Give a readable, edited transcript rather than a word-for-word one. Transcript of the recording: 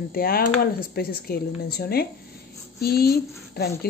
Agua, las especies que les mencioné y tranquilo.